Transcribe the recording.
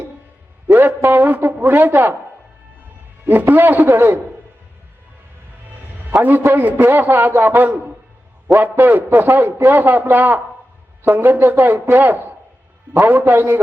एक पाऊल तू पुढे टाक, इतिहास घडेल. आणि तो इतिहास आज आपण वाटतोय, तसा इतिहास आपला संघटनेचा इतिहास भाऊताईंनी.